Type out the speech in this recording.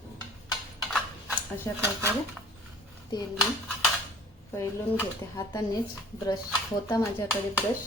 अशा प्रकारे तेल मी फैलून घेते हातानेच. ब्रश होता माझ्याकडे, ब्रश.